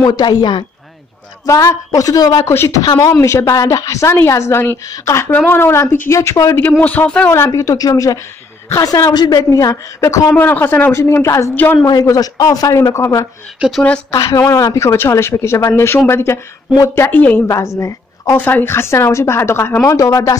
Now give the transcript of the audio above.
مدعیان و با تو داور کشتی تمام می‌شه. برنده حسن یزدانی، قهرمان المپیک، یک بار دیگه مسافر المپیک توکیو می‌شه. خسته نباشید بهت می‌گم، به کامران هم خسته نباشید می‌گم که از جان مایه گذاشت. آفرین به کامران که تونست قهرمان المپیک رو به چالش بکشه و نشون بده که مدعی این وزنه. آفرین، خسته نباشید به هر دو قهرمان. داور دست.